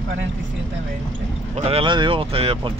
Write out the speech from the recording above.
4720. Pues le digo a usted, ¿por